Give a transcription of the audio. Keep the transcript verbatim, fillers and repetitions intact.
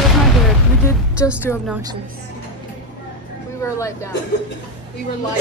Not good. We did just do obnoxious. We were let down. We were lied.